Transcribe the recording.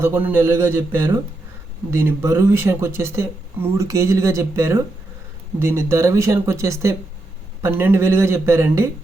11 నెలలుగా చెప్పారు. దీని బరువు విషయానికి వచ్చేస్తే 3 కేజీలుగా చెప్పారు. దీని ధర విషయానికి వచ్చేస్తే 12,000గా చెప్పారండి.